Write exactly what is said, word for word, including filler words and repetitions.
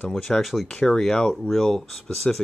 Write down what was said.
Which actually carry out real specific.